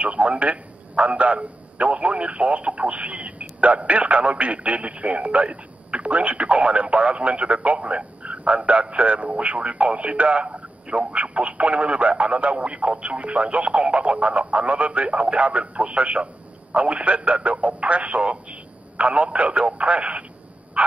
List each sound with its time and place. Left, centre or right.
0.0 s a man's voice: right
20.8 s bow-wow: right